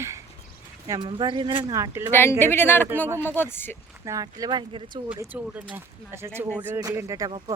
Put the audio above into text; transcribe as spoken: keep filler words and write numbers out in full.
ഞമ്മ പറയുന്നില്ല നാട്ടില് രണ്ട് മിനിറ്റ് നടക്കുമ്പോ ഉമ്മ കൊതിച്ച്. നാട്ടില് ഭയങ്കര ചൂട് ചൂടുന്ന്. പക്ഷെ ചൂട് ഇടിയുണ്ട് കേട്ടോ. അപ്പൊ.